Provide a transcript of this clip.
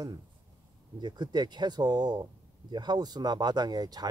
이제 그때 캐서 이제 하우스나 마당에 잘.